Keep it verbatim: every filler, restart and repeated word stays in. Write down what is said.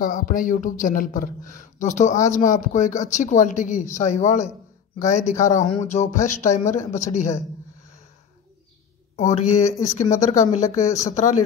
अपने YouTube channel पर। दोस्तों आज मैं आपको एक अच्छी क्वालिटी की साहिवाल गाय दिखा रहा हूं जो फर्स्ट टाइमर बछड़ी है और ये इसकी मदर का मिल्क सत्रह लीटर।